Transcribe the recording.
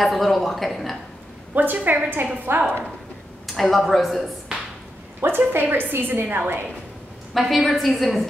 Has a little locket in it. What's your favorite type of flower? I love roses. What's your favorite season in LA? My favorite season is